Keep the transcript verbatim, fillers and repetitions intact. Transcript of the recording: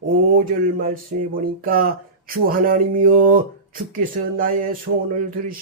오 절 말씀에 보니까 주 하나님이여, 주께서 나의 소원을 들으시.